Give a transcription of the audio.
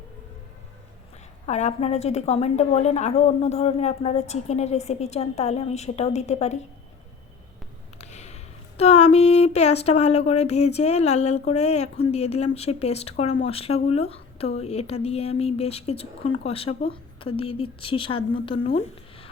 আর আপনারা যদি কমেন্টে বলেন আরও অন্য ধরনের আপনারা চিকেনের রেসিপি চান, তাহলে আমি সেটাও দিতে পারি। তো আমি পেঁয়াজটা ভালো করে ভেজে লাল লাল করে এখন দিয়ে দিলাম সেই পেস্ট করা মশলাগুলো। তো এটা দিয়ে আমি বেশ কিছুক্ষণ কষাবো। তো দিয়ে দিচ্ছি স্বাদ মতো নুন।